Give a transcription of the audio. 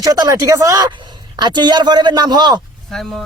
শয়তান, ঠিক আছে? আচ্ছা, ইয়ার ফরে ইবার নাম হ। সাইমন।